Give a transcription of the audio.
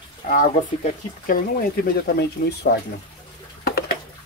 A água fica aqui porque ela não entra imediatamente no esfagno.